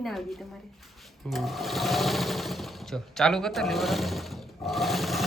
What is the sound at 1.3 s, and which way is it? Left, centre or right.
Sewing machine, centre.